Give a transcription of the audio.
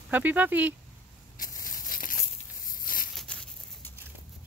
Puppy, puppy.